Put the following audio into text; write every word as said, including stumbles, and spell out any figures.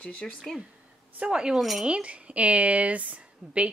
Your skin. So what you will need is baking.